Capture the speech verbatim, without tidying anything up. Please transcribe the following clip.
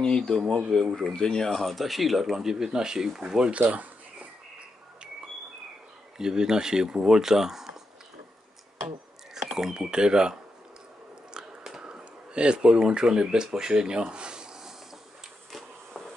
Domowe urządzenie, aha, zasilacz mam dziewiętnaście i pół wolta. dziewiętnaście i pół wolta z komputera. Jest podłączony bezpośrednio.